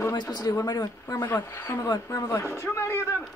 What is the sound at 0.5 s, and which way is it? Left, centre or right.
Speech, left.